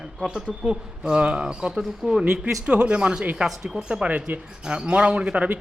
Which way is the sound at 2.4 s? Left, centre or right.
Right.